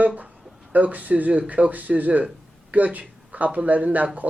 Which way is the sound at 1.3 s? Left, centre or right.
Right.